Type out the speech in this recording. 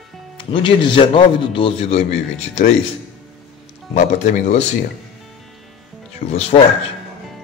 No dia 19 de 12 de 2023, o mapa terminou assim, ó. Chuvas fortes.